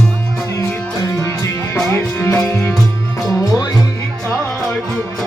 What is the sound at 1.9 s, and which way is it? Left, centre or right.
Music, left.